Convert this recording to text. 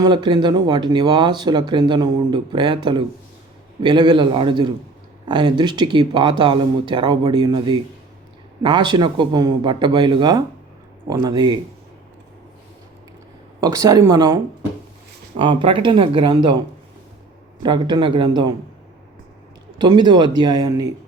క్రిందను వాటి నివాసుల క్రిందను ఉండు ప్రేతలు విలవిలలాడుదురు. ఆయన దృష్టికి పాతాళము తెరవబడి ఉన్నది, నాశన కూపము బట్టబయలుగా ఉన్నది. ఒకసారి మనం ప్రకటన గ్రంథం 9వ అధ్యాయాన్ని.